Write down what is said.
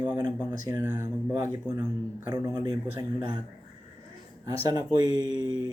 Hiwaga ng Pangasinan na magbabahagi po ng karunungan lihim po sa inyong lahat. Sana po ay